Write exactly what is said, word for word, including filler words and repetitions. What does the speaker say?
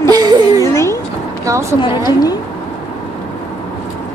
Narozeniny? No, super. Narodeniny?